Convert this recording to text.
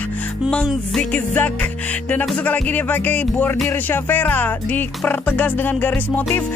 Mengzigzag. Dan aku suka lagi dia pakai bordir Shafera, dipertegas dengan garis motif.